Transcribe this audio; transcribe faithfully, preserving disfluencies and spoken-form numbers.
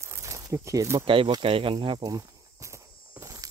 อยู่เขตบ่ไกลบ่ไกลกันนะครับผม